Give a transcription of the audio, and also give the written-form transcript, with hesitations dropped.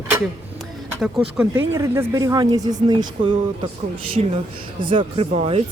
Також контейнери для зберігання зі знижкою, так щільно закриваються.